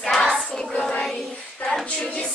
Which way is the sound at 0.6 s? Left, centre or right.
Centre.